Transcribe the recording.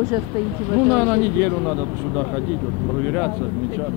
Уже стоите в Ну, наверное, неделю надо сюда ходить, вот, проверяться, отмечаться.